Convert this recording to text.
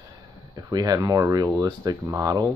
If we had more realistic models.